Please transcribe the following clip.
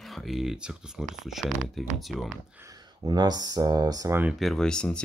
И те, кто смотрит случайно это видео. У нас с вами 1 сентября.